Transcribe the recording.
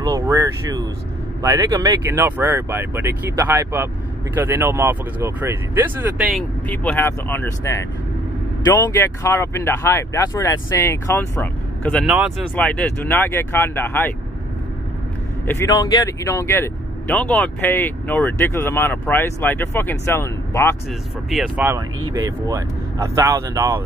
Little rare shoes. Like, they can make enough for everybody, but they keep the hype up because they know motherfuckers go crazy. This is the thing people have to understand. Don't get caught up in the hype. That's where that saying comes from. Because of nonsense like this, do not get caught in the hype. If you don't get it, you don't get it. Don't go and pay no ridiculous amount of price. Like, they're fucking selling boxes for PS5 on eBay for what? $1,000.